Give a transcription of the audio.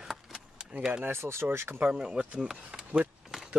You got a nice little storage compartment with the